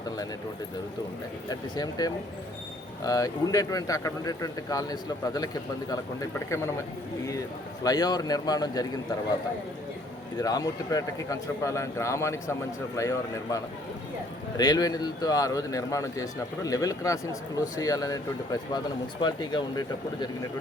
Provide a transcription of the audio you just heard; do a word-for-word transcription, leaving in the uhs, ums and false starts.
అనేటువంటివి జరుగుతూ ఉంటాయి. At the same time ఉండేటువంటి అక్కడ ఉండేటువంటి కాలనీస్లో ప్రజలకు ఇబ్బంది కలగకుండా, ఇప్పటికే మనం ఈ ఫ్లైఓవర్ నిర్మాణం జరిగిన తర్వాత, ఇది రామూర్తిపేటకి కంచరపాలెం గ్రామానికి సంబంధించిన ఫ్లైఓవర్ నిర్మాణం రైల్వే నిధులతో ఆ రోజు నిర్మాణం చేసినప్పుడు level crossings close చేయాలనేటువంటి ప్రతిపాదన మున్సిపాలిటీగా ఉండేటప్పుడు జరిగినటువంటి.